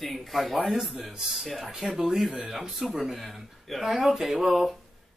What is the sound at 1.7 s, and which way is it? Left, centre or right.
A man's voice, centre.